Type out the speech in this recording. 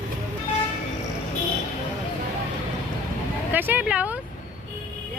कसे आहे ब्लाऊज?